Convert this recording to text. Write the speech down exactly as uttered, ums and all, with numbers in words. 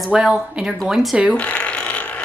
As well, and you're going to.